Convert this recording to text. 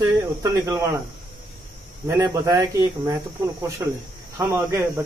से उत्तर निकलवाना मैंने बताया कि एक महत्वपूर्ण कौशल है। हम आगे।